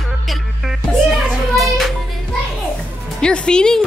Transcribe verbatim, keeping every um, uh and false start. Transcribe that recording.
You're feeding